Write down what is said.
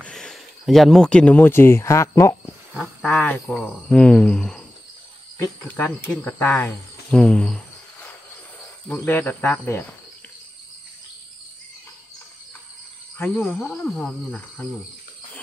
ຢ້ານໝູກິນ ໝູຊິຫັກເນາະ. ຫັກຕາຍກໍ ເປັດຄືກັນ ກິນກໍຕາຍ. ເບິ່ງແດດ ຕາກແດດ ຂະຍຸງຫອມໆນີ້ນະ ຂະຍຸງ.